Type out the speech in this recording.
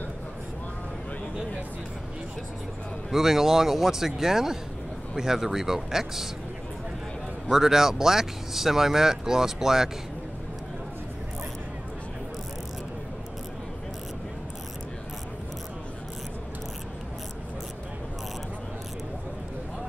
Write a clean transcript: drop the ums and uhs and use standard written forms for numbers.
Moving along once again, we have the Revo X. Murdered Out Black, semi-matte, gloss black.